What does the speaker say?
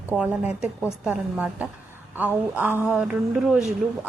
కోళ్ళనైతే కోస్తారనమాట. ఆ 2 రోజులు.